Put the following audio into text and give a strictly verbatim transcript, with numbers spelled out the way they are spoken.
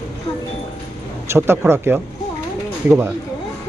졌다 콜 할게요. 이거 봐요.